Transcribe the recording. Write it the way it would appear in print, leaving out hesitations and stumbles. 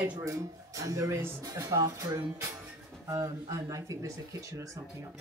Bedroom, and there is a bathroom, and I think there's a kitchen or something up there.